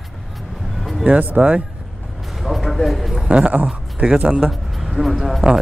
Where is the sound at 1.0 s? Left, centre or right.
Right.